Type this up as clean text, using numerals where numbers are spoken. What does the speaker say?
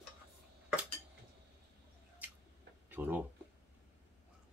전어.